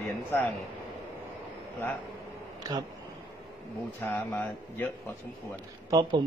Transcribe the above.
เหรียญสร้าง พระ ครับ บูชามาเยอะพอสมควร เพราะผม